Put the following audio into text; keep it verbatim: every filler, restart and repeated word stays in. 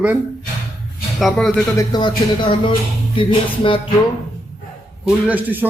করবেন। তারপরে যেটা দেখতে পাচ্ছেন, এটা হলো টিভিএস মেট্রো, ফুল রেজিস্ট্রেশন।